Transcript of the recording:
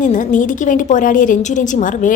നിന്ന് നീതിക്ക് വേണ്ടി പോരാടിയ രഞ്ജു രഞ്ജിമാർ.